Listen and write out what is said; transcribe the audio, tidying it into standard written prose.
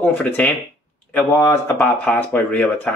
One for the team. It was a bad pass by Rio.